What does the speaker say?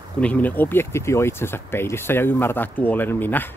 Kun ihminen objektifioi itsensä peilissä ja ymmärtää, että tuo olen minä,